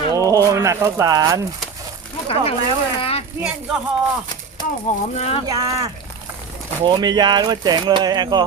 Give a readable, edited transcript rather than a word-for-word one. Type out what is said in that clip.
โอ้หนักข้าวสาร ข้าวสารอย่างเร็วเลยนะ นี่แอลกอฮอล์ ข้าวหอมนะ ยา โอ้โห มียาด้วยเจ๋งเลยแอลกอ